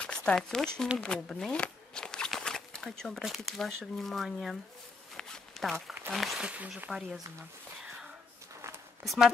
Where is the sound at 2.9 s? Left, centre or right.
Centre.